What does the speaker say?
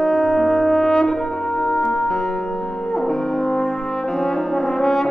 (no speech)